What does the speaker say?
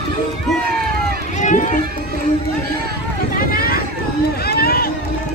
Untuk.